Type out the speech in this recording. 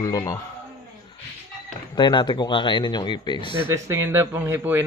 No. Hintayin natin kung kakainin yung ipis. Testingin daw pong hipuin.